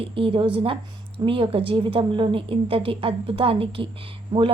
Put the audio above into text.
ఈ రోజున మీ యొక్క జీవితంలోని ఇంతటి అద్భుతానికి మూల.